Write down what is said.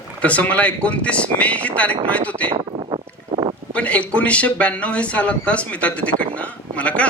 तसं मला 29 मे ही तारीख माहीत होते, पण 1992 हे साल आत्ता स्मिता दिदीकडनं मला कळालं.